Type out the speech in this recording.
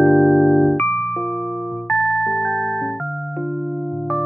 (no speech)